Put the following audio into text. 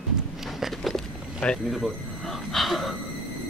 Give me the book.